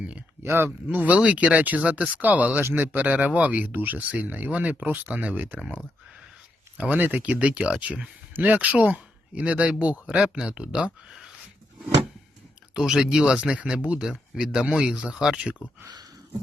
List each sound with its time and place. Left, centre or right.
0.4 s speech: right
6.7 s speech: centre
12.7 s speech: centre